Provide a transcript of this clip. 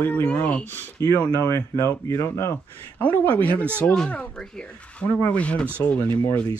Completely wrong. You don't know it. Nope, you don't know. I wonder why we haven't sold over here. I wonder why we haven't sold any more of these.